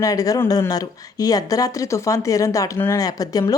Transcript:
నాయుడు గారు ఉండనున్నారు. ఈ అర్ధరాత్రి తుఫాన్ తీరం దాటనున్న నేపథ్యంలో.